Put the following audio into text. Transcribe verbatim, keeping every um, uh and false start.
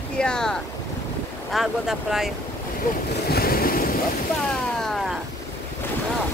Aqui a água da praia. Opa! Ó.